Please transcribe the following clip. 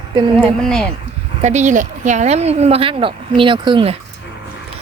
เป็น ให้มันแน่น ก็ดีแหละ อย่างแล้วมันบ่ฮักดอกมีแนวครึ่งเลย